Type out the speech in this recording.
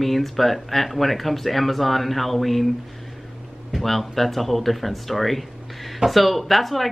Means, but when it comes to Amazon and Halloween, well, that's a whole different story. So that's what I